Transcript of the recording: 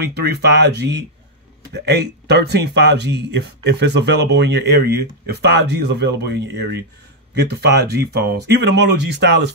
23 5G, the 8 13 5G, if it's available in your area, if 5G is available in your area, get the 5G phones. Even the Moto G Stylus.